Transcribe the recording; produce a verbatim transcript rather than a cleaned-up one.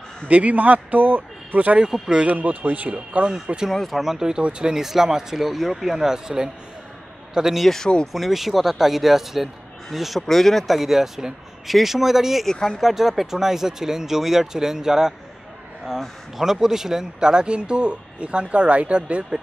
দেবী মাহাত্ম্য প্রচারের খুব প্রয়োজন বোধ হয়েছিল, কারণ প্রচুর মানুষ ধর্মান্তরিত হচ্ছিলেন, ইসলাম আসছিল, ইউরোপিয়ানরা আসছিলেন, তাদের নিজস্ব উপনিবেশিকতার তাগিদে আসছিলেন, নিজস্ব প্রয়োজনের তাগিদে আসছিলেন। সেই সময় দাঁড়িয়ে এখানকার যারা পেট্রোনাইজার ছিলেন, জমিদার ছিলেন, যারা ধনপতি ছিলেন, তারা কিন্তু এখানকার রাইটারদের।